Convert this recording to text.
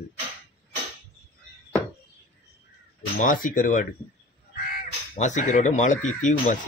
மாசி கருவாடு, மாசி கருவாடு, மாலத்தீவு தீவு மாசி.